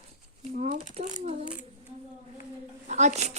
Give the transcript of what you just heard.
Ne yaptın lan? Açtım.